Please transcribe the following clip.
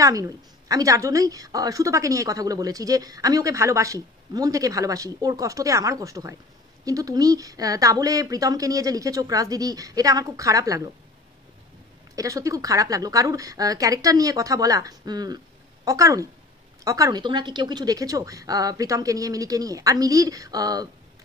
আমি নই। আমি যার জন্যই সুতপাকে নিয়ে এই কথাগুলো বলেছি যে আমি ওকে ভালোবাসি, মন থেকে ভালোবাসি, ওর কষ্টতে আমারও কষ্ট হয়। কিন্তু তুমি তা বলে প্রীতমকে নিয়ে যে লিখেছো ক্রাশ দিদি, এটা আমার খুব খারাপ লাগলো, এটা সত্যি খুব খারাপ লাগলো। কারুর ক্যারেক্টার নিয়ে কথা বলা অকারণে, অকারণে। তোমরা কি কেউ কিছু দেখেছো প্রীতমকে নিয়ে, মিলিকে নিয়ে? আর মিলির